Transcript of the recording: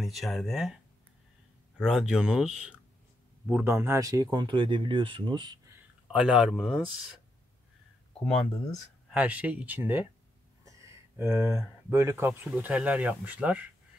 İçeride radyonuz, buradan her şeyi kontrol edebiliyorsunuz. Alarmınız, kumandanız, her şey içinde. Böyle kapsül oteller yapmışlar.